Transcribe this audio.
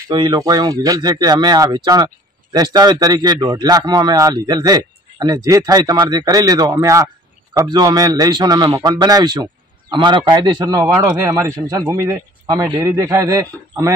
તો એ લોકોએ એવું કીધેલ છે કે અમે આ વેચાણ દસ્તાવેજ તરીકે 1.5 લાખમાં અમે આ લીધેલ છે અને જે થાય તમારે જે કરી લીધો, અમે આ કબજો અમે લઈશું ને અમે મકાન બનાવીશું. અમારો કાયદેસરનો અવાડો છે, અમારી શમશાન ભૂમિ છે, અમે ડેરી દેખાય છે, અમે.